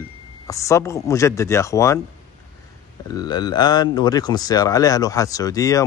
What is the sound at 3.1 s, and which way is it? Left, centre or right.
Speech, centre.